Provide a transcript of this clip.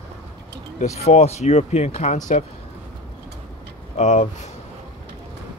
This false European concept of